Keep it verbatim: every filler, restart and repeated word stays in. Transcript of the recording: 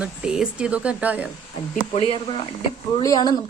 Taste ചെയ്തൊക്കെ കേട്ടോ, അടിപൊളിയാണ്, അടിപൊളിയാണ്. നമുക്ക്.